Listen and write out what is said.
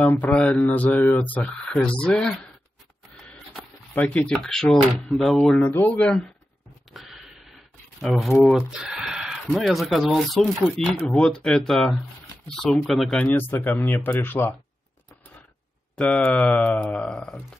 Там правильно зовется, хз. Пакетик шел довольно долго. Вот. Но я заказывал сумку, и вот эта сумка наконец-то ко мне пришла. Так.